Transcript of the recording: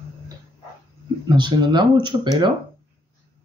No se nota mucho, pero.